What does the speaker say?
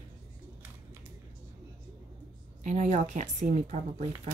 I know y'all can't see me probably from